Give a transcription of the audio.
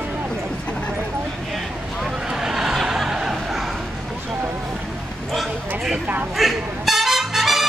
I know they found.